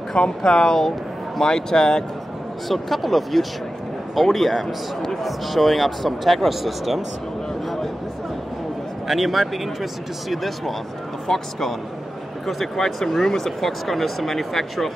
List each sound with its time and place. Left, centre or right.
0.1 s speech: left
2.7 s speech: centre
9.0 s speech: centre
11.2 s speech: centre